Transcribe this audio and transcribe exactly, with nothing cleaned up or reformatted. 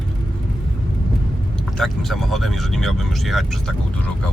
Takim samochodem, jeżeli miałbym już jechać przez taką dużą kałużę,